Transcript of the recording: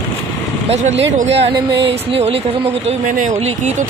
मैं थोड़ा लेट हो गया आने में, इसलिए होली ख़त्म हो गई, तो भी मैंने होली की तो।